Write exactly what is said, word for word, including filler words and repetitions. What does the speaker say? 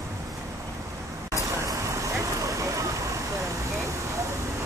That's okay, but okay.